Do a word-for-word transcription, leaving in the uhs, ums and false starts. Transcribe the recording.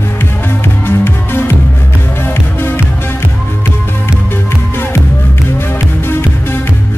(no speech)